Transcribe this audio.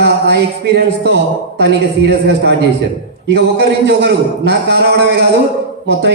ఆ ఎక్స్పీరియన్స్ తో తను ఇక సీరియస్ గా స్టార్ట్ చేశారు. ఇక ఒకరి నుంచి ఒకరు నాకు కారు అవడమే కాదు, మొత్తం.